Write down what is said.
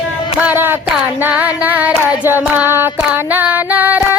મારા કાનાના રાજમાં, કાનાના.